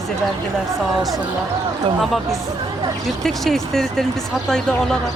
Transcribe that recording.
Bizi verdiler sağ olsunlar. Ama biz bir tek şey isteriz dedim, biz Hataylı olarak.